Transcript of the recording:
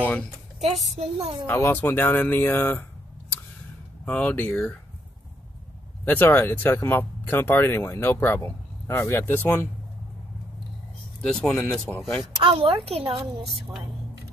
One. There's another one. I lost one down in the, oh dear. That's all right. It's got to come apart anyway. No problem. All right, we got this one, this one, and this one, okay? I'm working on this one.